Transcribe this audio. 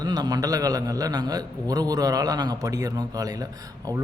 இந்த மண்டல காலங்களில் நாங்கள் ஒரு ஒரு ஆளாக நாங்கள் படிக்கிறோம் காலையில். அவ்வளோ.